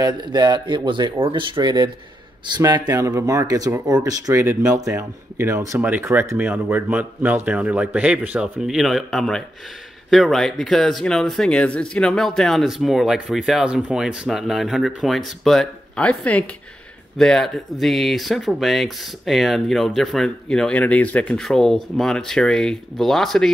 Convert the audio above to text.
That it was a orchestrated smackdown of the markets or orchestrated meltdown. You know, somebody corrected me on the word meltdown. They're like, behave yourself. And, you know, I'm right. They're right because, you know, the thing is, it's, you know, meltdown is more like 3,000 points, not 900 points. But I think that the central banks and, you know, different, you know, entities that control monetary velocity.